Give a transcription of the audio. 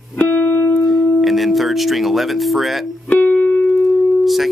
And then third string 11th fret, second